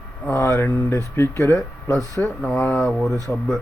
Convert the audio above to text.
ரெண்டு speaker plus ஒரு சப்பு.